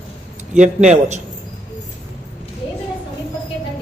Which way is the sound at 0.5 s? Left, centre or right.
Right.